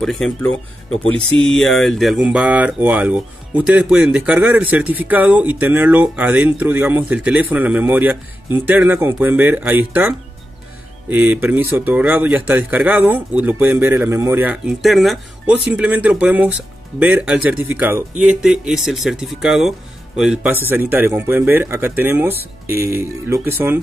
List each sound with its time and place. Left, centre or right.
0.0 s speech: centre
1.5 s speech: centre